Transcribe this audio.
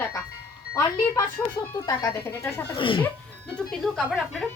টাকা, অনলি 570 টাকা। দেখেন এটার সাথে হচ্ছে দুটো পিলো কাভার আপনারা।